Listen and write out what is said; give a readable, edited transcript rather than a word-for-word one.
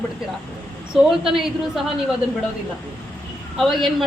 ಬಿಡ್ತೀರಾ? ಸೋಲ್ತಾನೆ ಇದ್ರೂ ಸಹ ನೀವು ಅದನ್ನು ಬಿಡೋದಿಲ್ಲ. ಅವಾಗ ಏನು?